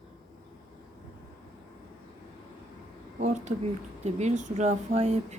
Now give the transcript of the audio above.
Orta büyüklükte bir zürafa yapıyorum.